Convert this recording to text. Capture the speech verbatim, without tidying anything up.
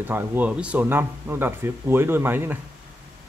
Điện thoại Google Pixel năm nó đặt phía cuối đuôi máy như này.